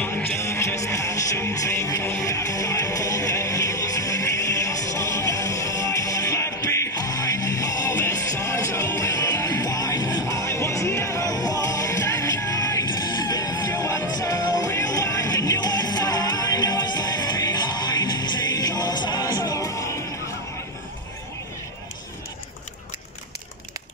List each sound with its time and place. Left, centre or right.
0.0 s music: centre
0.4 s music: left
7.0 s music: left